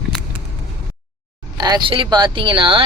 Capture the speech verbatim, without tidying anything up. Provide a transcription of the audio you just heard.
Actually பார்த்தீங்கன்னா.